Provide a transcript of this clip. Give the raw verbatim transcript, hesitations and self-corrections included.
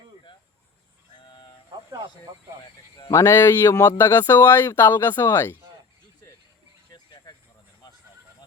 মানে ওই মদ্দা গাছেও হয়, তাল গাছেও হয়।